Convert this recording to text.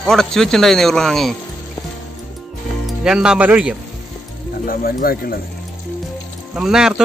ഉടച്ചു വെച്ചിട്ടുണ്ടായിരുന്നു ഉരുളക്കിഴങ്ങ്. രണ്ടാം പാൽ ഒഴിക്കാം. രണ്ടാം പാൽ ബാക്കിയുള്ളത് നമ്മൾ നേരത്തെ.